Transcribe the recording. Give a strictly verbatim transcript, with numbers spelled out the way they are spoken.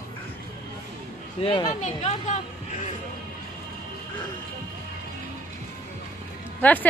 Рафти.